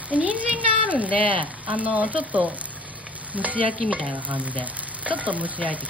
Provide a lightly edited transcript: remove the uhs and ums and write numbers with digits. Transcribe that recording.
で、人参があるんで、ちょっと蒸し焼きみたいな感じで、ちょっと蒸し焼いて。